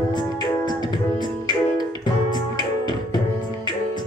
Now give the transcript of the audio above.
(no speech)